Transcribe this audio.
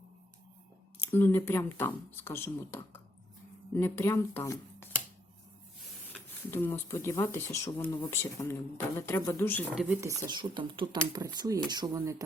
Ну, не прям там, скажімо так. Не прям там. Будемо сподіватися, що воно взагалі там не буде. Але треба дуже дивитися, що там, хто там працює і що вони там.